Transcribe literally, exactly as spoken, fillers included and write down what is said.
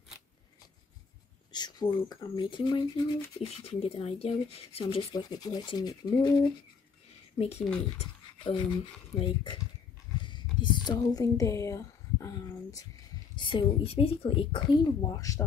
stroke I'm making right now, if you can get an idea of it. So I'm just wetting, wetting it more, making it um like dissolving there, and so it's basically a clean wash that.